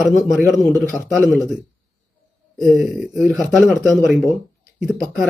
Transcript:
മറികടന്നുകൊണ്ട് ഒരു ഹർത്താൽ എന്നുള്ളത്, ഒരു ഹർത്താൽ നടത്തുക എന്ന് പറയുമ്പോൾ ഇത് പക്കാ.